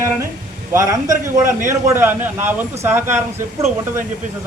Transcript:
వారందరికీ కూడా నేను కూడా నా వంతు సహకారం ఎప్పుడు ఉంటుందని చెప్పేసి.